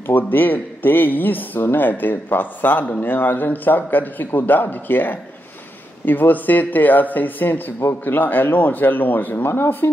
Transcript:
Poder ter isso, né? Ter passado, né? A gente sabe que a dificuldade que é. E você ter a 600 e poucos quilômetros, é longe, mas não é o fim.